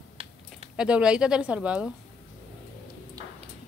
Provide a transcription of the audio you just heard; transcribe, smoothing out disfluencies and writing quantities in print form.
Las dobladitas del Salvador.